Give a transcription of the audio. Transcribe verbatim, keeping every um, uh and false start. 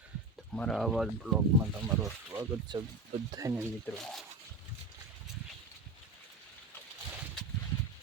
તમારા આવા બ્લોગમાં તમારું સ્વાગત છે બધાને મિત્રો.